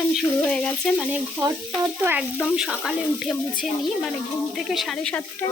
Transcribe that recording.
শুরু হয়ে গেছে, মানে ঘরটা তো একদম সকালে উঠে মুছে নিই, মানে ঘুম থেকে 7:30টায়।